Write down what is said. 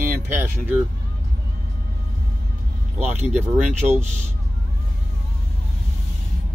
And passenger. Locking differentials.